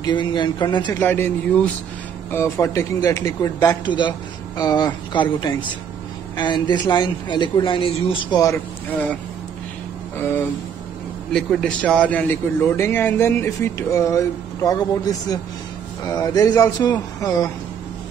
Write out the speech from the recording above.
Giving, and condensate line in use for taking that liquid back to the cargo tanks. And this line, liquid line, is used for liquid discharge and liquid loading. And then if we talk about this, there is also